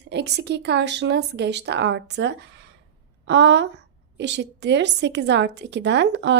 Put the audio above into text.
Eksi 2 karşı nasıl geçti? Artı. A eşittir 8 artı 2'den A.